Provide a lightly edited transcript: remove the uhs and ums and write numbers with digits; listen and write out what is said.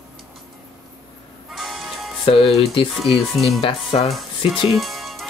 So this is Nimbasa City.